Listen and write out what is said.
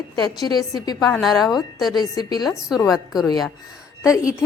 त्याची रेसिपी पाहणार आहोत. तर रेसिपीला सुरुवात करूया. तर इथे